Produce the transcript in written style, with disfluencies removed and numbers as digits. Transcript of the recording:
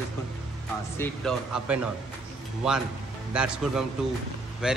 Sit down, up and down. 1, that's good ma'am. 2, very.